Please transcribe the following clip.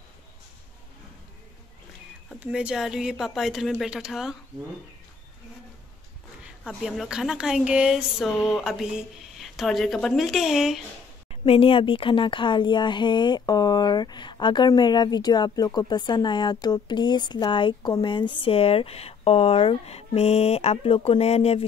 अभी मैं जा रही हूँ, ये पापा इधर में बैठा था। अभी हम लोग खाना खाएंगे। सो अभी थोड़ी देर के बाद मिलते हैं। मैंने अभी खाना खा लिया है और अगर मेरा वीडियो आप लोग को पसंद आया तो please like, comment, share और मैं आप लोग को नया नया।